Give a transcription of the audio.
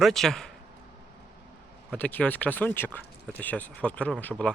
Коротше, отакий ось красунчик. Це зараз фотку робимо, щоб була.